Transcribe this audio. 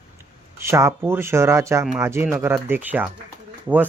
शहापूर शहराच्या माजी नगराध्यक्षा व.